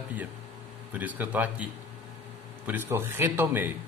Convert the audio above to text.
Por isso que eu tô aqui. Por isso que eu retomei.